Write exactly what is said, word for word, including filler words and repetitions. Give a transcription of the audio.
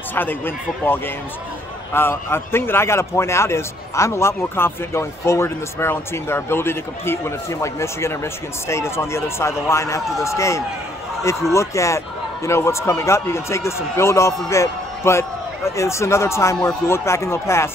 How they win football games. Uh, a thing that I gotta point out is I'm a lot more confident going forward in this Maryland team, their ability to compete when a team like Michigan or Michigan State is on the other side of the line after this game. If you look at, you know, what's coming up, you can take this and build off of it, but it's another time where if you look back in the past,